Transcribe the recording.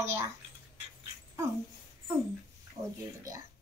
हो गया, वो जुड़ गया।